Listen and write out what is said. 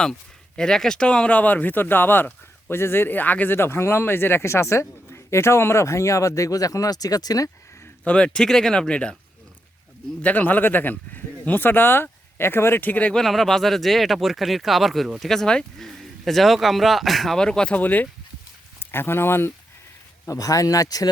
এই র্যাকেশটাও আমরা আবার ভিতরটা আবার ওই যে আগে যেটা ভাঙলাম, এই যে র্যাকেশ আছে, এটাও আমরা ভাঙিয়ে আবার দেখবো যে এখন আর চিকাচ্ছি না। তবে ঠিক রাখেন আপনি, এটা দেখেন, ভালো করে দেখেন, মশাটা একেবারে ঠিক রাখবেন। আমরা বাজারে যেয়ে এটা পরীক্ষা নিরীক্ষা আবার করবো, ঠিক আছে ভাই? তো যাই হোক, আমরা আবারও কথা বলি। এখন আমার ভাইয়ের নাচ ছেলে।